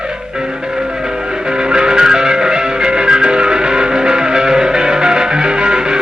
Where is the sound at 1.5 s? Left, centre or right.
Right.